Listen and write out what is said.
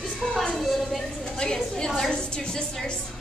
Just pull on it a little bit. Look at there's his two sisters.